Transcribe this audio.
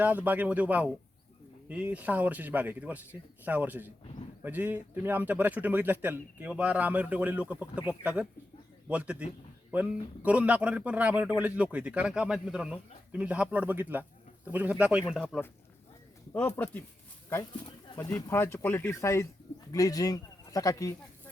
आज बागेमध्ये उभा आहो, ही 6 वर्षाची बाग आहे. किती वर्षाची? 6 वर्षाची. म्हणजे तुम्ही आमच्या बऱ्याच शूटिंग बघितल्या असतील की बाबा रामायणवाले लोक फक्त पोपटागत बोलते ती, पण करून दाखवणारे पण रामायणवालेच लोक येते. कारण का माहिती मित्रांनो, तुम्ही हा प्लॉट बघितला तर म्हणजे दाखवा एक मिनिट. हा प्लॉट अप्रतिम काय, म्हणजे फळाची quality, size, glazing, चकाकी.